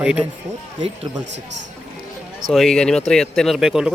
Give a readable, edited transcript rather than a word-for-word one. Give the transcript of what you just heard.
5948666. So ಈಗ ನಿಮ್ಮ ಹತ್ರ ಎತ್ತೇನಾರು ಬೇಕು ಅಂದ್ರೆ.